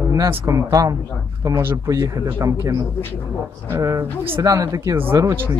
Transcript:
Внеском там, хто може поїхати там кинути. Селяни такі заручники.